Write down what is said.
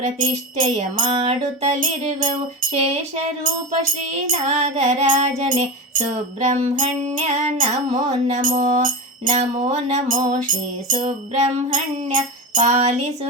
ಪ್ರತಿಷ್ಠೆಯ ಮಾಡುತ್ತಲಿರುವೆವು ಶೇಷರೂಪ ಶ್ರೀನಾಗರಾಜನೇ ಸುಬ್ರಹ್ಮಣ್ಯ ನಮೋ ನಮೋ. ನಮೋ ನಮೋ ಶ್ರೀ ಸುಬ್ರಹ್ಮಣ್ಯ ಪಾಲಿಸು.